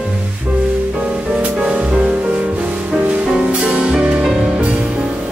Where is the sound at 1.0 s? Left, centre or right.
Centre.